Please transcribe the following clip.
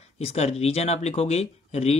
इसका रीजन आप लिखोगे।